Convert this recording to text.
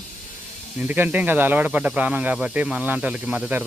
ఎందుకంటే ఇంకా అది అలవాటు పడ్డ ప్రాణం కాబట్టి మనలాంటి వాళ్ళకి మధ్యతరగతి.